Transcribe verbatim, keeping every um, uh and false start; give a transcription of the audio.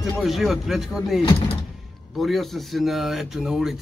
Moj život prethodni, borio sam se na, eto, na ulici.